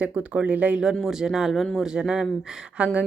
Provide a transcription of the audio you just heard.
ಕೂತ್ಕೊಳ್ಳಿಲ್ಲ. ಇಲ್ಲೊಂದು ಮೂರು ಜನ, ಅಲ್ಲೊಂದು ಮೂರು ಜನ ಹಂಗಂಗೆ.